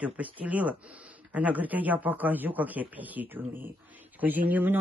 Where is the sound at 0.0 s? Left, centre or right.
Centre.